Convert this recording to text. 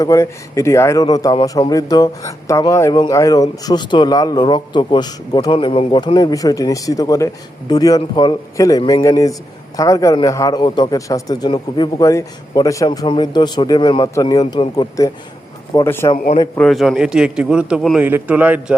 করে। এটি আয়রন ও তামা সমৃদ্ধ। তামা এবং আয়রন সুস্থ লাল রক্ত কোষ গঠন এবং গঠনের বিষয়টি নিশ্চিত করে। ডুরিয়ান ফল খেলে ম্যাঙ্গানিজ থাকার কারণে হাড় ও ত্বকের স্বাস্থ্যের জন্য খুবই উপকারী। পটাশিয়াম সমৃদ্ধ। সোডিয়ামের মাত্রা নিয়ন্ত্রণ করতে পটাশিয়াম অনেক প্রয়োজন। এটি একটি গুরুত্বপূর্ণ ইলেকট্রোলাইট যা